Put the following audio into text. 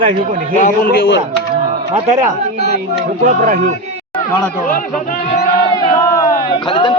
दाबून घे वर. म्हाताऱ्या, ह्यो कोपरा ह्यो. खाली.